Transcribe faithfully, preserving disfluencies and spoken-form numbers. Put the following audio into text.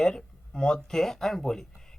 এর মধ্যে আমি বলি।